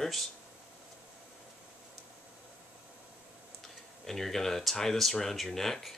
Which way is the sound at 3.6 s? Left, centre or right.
Centre.